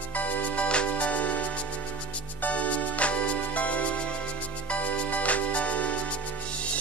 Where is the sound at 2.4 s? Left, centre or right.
Left.